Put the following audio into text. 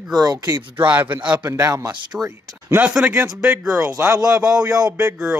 Girl keeps driving up and down my street. Nothing against big girls. I love all y'all big girls.